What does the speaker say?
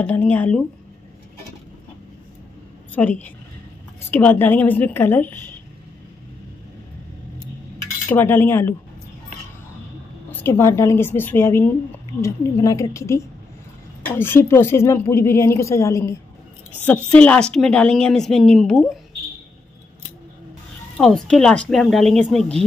डालेंगे आलू, सॉरी, उसके बाद डालेंगे हम इसमें कलर, उसके बाद डालेंगे आलू, उसके बाद डालेंगे इसमें सोयाबीन जो हमने बना के रखी थी। और इसी प्रोसेस में हम पूरी बिरयानी को सजा लेंगे। सबसे लास्ट में डालेंगे हम इसमें नींबू और उसके लास्ट में हम डालेंगे इसमें घी।